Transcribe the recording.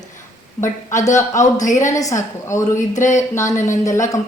But ಅದು ಅವ್ರ ಧೈರ್ಯನೇ ಸಾಕು. ಅವರು ಇದ್ದರೆ ನಾನು ನಂದೆಲ್ಲ.